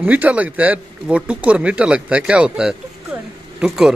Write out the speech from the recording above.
मीठा लगता है वो, टुक्कर मीठा लगता है, क्या होता है? टुक्कर।